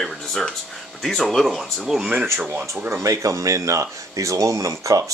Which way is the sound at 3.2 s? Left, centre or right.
Right.